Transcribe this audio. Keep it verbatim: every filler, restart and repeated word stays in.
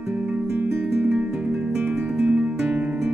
(no speech)